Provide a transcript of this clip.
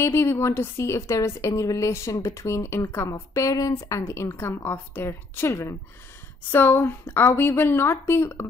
Maybe we want to see if there is any relation between income of parents and the income of their children. So we will not be